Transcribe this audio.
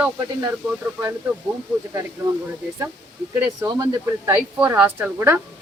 1.5 కోటి రూపాయలతో భూమి పూజ కార్యక్రమం కూడా చేశాం. ఇక్కడే సోమందేపల్లి టైప్ 4 హాస్టల్ కూడా